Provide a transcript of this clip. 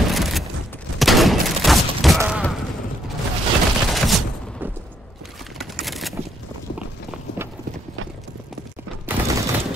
(no speech)